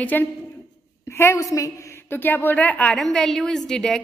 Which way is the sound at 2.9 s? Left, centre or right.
Centre.